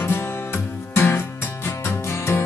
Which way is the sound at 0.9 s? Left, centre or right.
Left.